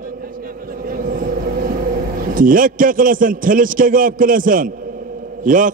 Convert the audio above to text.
Yakka qilasan, tilishkaga olib kelasan. Yo.